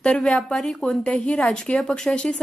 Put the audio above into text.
तर व्यापारी कोणत्याही राजकीय पक्षाशी.